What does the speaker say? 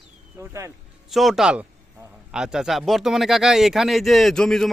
চৌটাল। আচ্ছা আচ্ছা, বর্তমানে কাকা এখানে এই যে জমি জমা।